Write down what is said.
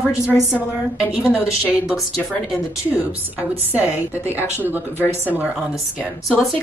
Coverage is very similar, and even though the shade looks different in the tubes, I would say that they actually look very similar on the skin. So let's take